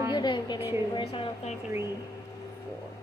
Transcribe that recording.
You didn't get any 2, worse, I don't think. 3, 4.